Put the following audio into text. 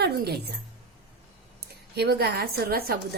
काढून घ्यायचा. हे बघा, हा सर्व साबुदाणा.